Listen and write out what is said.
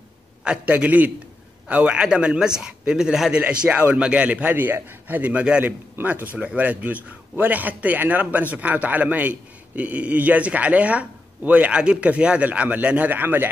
التقليد أو عدم المزح بمثل هذه الأشياء أو المقالب. هذه مقالب ما تصلح ولا تجوز، ولا حتى يعني ربنا سبحانه وتعالى ما يجازيك عليها ويعاقبك في هذا العمل، لأن هذا عمل.